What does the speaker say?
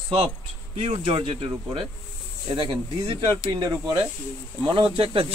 Soft pure জর্জেটের উপরে, এ দেখেন ডিজিটাল প্রিন্টের উপরে, মনে হচ্ছে একটা।